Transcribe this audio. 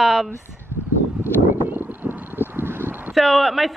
So my